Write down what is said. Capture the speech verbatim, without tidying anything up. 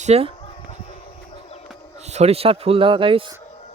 সরিষার ফুল দেখা গাইস।